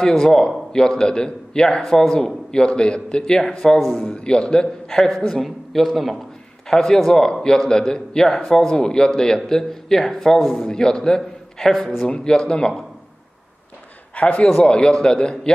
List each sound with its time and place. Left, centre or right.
0.0 s a man's voice: centre
3.7 s a man's voice: centre
4.2 s a man's voice: centre
10.4 s a man's voice: centre
10.7 s a man's voice: centre
14.1 s a man's voice: left